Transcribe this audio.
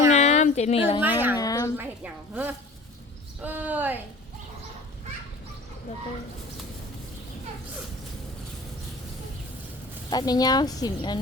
งามเจนี่ ตื่นมาหยัง งาม ตื่นมาเฮ็ดหยังเฮ้อเอ้ย ตัดยาวๆสินอัน